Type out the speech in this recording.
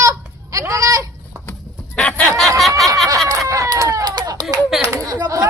এক জায়গায়।